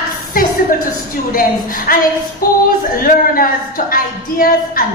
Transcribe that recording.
Accessible to students and expose learners to ideas and